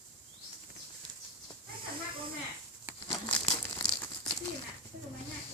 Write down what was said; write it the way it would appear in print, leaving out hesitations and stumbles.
ไม่ฉันมากแล้วแม่ พี่น่ะซื้อมาเนี่ย